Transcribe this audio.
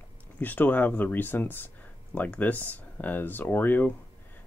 You still have the recents like this as Oreo.